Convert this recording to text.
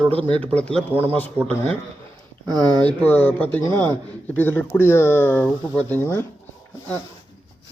மேட்டுப்பாளையத்தில் போன மாதம் போட்டேங்க. இப்போ பார்த்தீங்கன்னா, இப்போ இதில் இருக்கக்கூடிய உப்பு பார்த்தீங்கன்னா.